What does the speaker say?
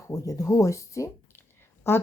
Ходять гості. А